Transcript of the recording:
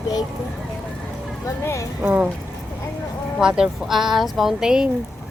Big. Mami. Oh. Ano oh? Waterfall, fountain.